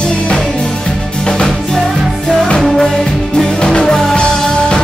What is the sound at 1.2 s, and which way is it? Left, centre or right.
Music, left.